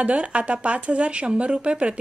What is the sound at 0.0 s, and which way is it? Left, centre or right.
A woman's voice, right.